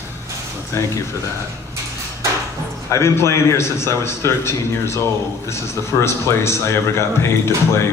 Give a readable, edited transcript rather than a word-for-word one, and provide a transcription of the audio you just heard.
Well, thank you for that. I've been playing here since I was 13 years old. This is the first place I ever got paid to play.